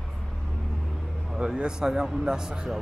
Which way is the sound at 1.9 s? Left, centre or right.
Centre.